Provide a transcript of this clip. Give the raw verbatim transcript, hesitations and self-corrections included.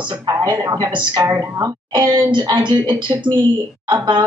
Surprise, I don't have a scar now. And I did, it took me about